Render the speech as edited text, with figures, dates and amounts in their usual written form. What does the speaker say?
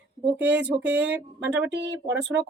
বকে ঝোঁকে মোটামুটি পড়াশোনা।